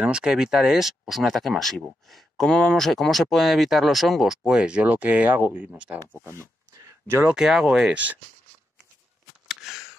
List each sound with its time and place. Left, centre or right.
0.0 s speech: centre
7.2 s speech: centre
7.9 s speech: centre
9.5 s a sound: centre